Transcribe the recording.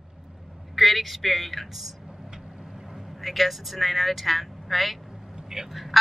Great experience. I guess it's a 9 out of 10, right? Yeah.